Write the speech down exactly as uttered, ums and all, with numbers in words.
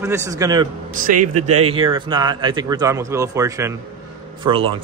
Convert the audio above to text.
And this is gonna save the day here. If not, I think we're done with Wheel of Fortune for a long time.